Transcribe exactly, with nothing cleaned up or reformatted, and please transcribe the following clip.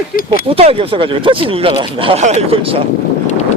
뭐 부탁이 없어가지고 터치 누르다가 한다. 이거 참.